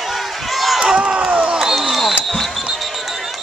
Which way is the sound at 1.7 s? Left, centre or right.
Centre.